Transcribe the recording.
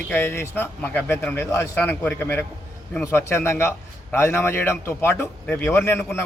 చేసినా మాకు అభ్యంతరం లేదు. అధిష్టానం కోరిక మేరకు మేము స్వచ్ఛందంగా రాజీనామా చేయడంతో పాటు రేపు ఎవరిని ఎన్నుకున్నా.